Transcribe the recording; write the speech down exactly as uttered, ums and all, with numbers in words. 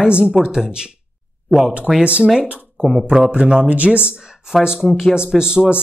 Mais importante. O autoconhecimento, como o próprio nome diz, faz com que as pessoas